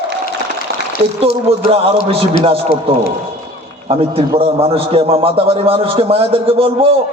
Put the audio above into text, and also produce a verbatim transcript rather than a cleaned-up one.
এই তরমুজরা আরো বেশি বিনাশ করতো। আমি ত্রিপুরার মানুষকে, আমার মাতাবাড়ি মানুষকে, মায়াদেরকে বলবো।